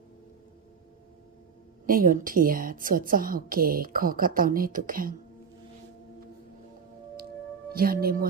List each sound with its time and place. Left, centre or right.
1.9 s a woman's voice: right
7.7 s a woman's voice: right